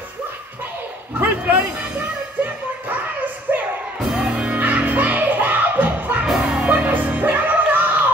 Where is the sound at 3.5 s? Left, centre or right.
Right.